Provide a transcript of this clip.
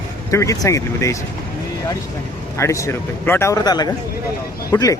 तुम्ही किती सांगितले मग द्यायचे? 250 रुपये. प्लॉट आवरत आला का? कुठले?